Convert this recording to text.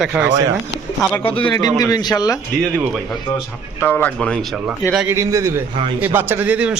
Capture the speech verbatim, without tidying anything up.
খাওয়াইছে না? আবার কতদিনে ডিম দিবে ইনশাল্লাহ? দিয়ে দিব ভাই, হয়তো সপ্তাহ লাগবে না ইনশাল্লাহ। এর আগে ডিম দিয়ে দিবে? হ্যাঁ, এই বাচ্চাটা দিয়ে দিবেন।